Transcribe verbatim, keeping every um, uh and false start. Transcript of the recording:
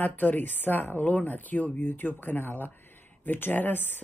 Sa LunaTube YouTube kanala. Večeras.